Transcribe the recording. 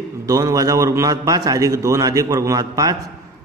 2 वजा वर्गमुळात 5 अधिक 2 अधिक वर्गमुळात 5.